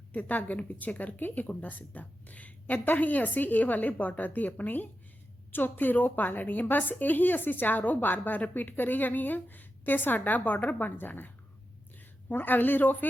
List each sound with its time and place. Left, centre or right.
0.1 s a woman's voice: left
12.3 s a woman's voice: left